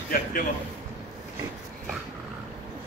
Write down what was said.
Gel, gel bakalım.